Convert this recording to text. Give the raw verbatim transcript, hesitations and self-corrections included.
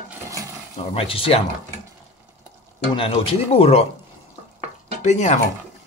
Ormai ci siamo. Una noce di burro. Spegniamo.